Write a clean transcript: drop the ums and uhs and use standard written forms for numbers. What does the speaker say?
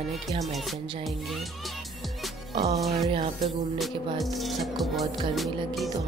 है कि हम एसन जाएंगे। और यहाँ पे घूमने के बाद सबको बहुत गर्मी लगी तो।